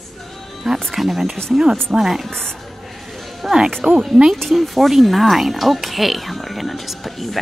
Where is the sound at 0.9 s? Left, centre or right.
Centre.